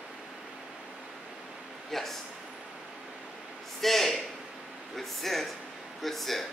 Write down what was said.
Yes. Stay. Good sit. Good sit.